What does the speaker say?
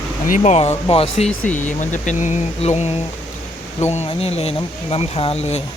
อันนี้บ่อ C4มันจะเป็นลงอันนี้เลยน้ำทานเลย